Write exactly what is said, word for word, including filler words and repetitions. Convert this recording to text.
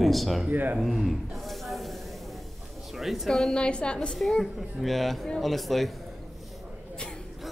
So yeah. Mm. It's right. Got a nice atmosphere. Yeah, honestly.